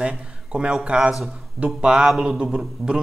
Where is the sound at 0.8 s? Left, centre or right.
Right.